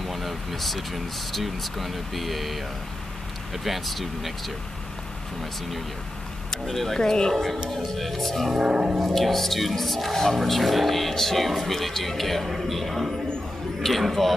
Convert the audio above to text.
One of Miss Sidran's students going to be a advanced student next year for my senior year. I really like this program because it gives students opportunity to really get involved.